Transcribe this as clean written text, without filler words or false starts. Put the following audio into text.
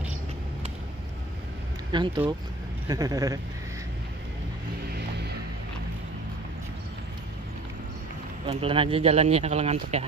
Ngantuk. Pelan-pelan aja jalannya kalau ngantuk ya.